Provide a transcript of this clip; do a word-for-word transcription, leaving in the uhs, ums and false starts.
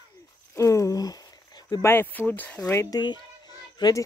Mm. We buy food ready, ready.